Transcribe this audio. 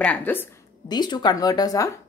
Branches. These two converters are